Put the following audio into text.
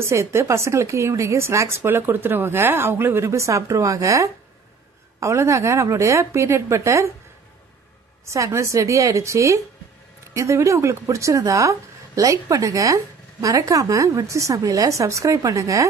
சேர்த்து பசங்களுக்கு ஈவினிங்கு ஸ்நாக்ஸ் போல் கொடுத்துருவாங்க. அவங்களும் விரும்பி சாப்பிட்ருவாங்க. அவ்வளோதாங்க, நம்மளுடைய peanut butter sandwich ready ஆயிடுச்சு. இந்த வீடியோ உங்களுக்கு பிடிச்சிருந்தா லைக் பண்ணுங்க. மறக்காம வின்சி சமையலை சப்ஸ்கிரைப் பண்ணுங்க.